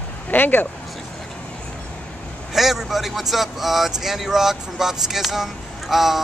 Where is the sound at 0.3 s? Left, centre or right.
Left.